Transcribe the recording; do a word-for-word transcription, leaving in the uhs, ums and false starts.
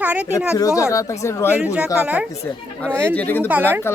সাড়ে তিন হাত বহর। ফিরোজা কালার থাকছে, royal blue colour থাকতেছে। আর এই যেটা কিন্তু ব্ল্যাক।